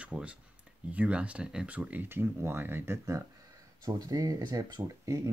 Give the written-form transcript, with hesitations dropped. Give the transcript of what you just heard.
Was you asked in episode 18 why I did that. So today is episode 18.